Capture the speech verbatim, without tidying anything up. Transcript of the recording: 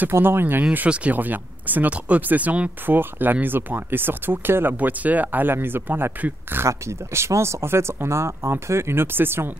Cependant, il y a une chose qui revient, c'est notre obsession pour la mise au point et surtout quel boîtier a la mise au point la plus rapide. Je pense en fait on a un peu une obsession.